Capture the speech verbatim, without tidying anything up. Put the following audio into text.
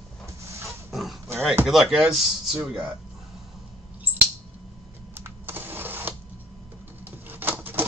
All right, good luck, guys. Let's see what we got.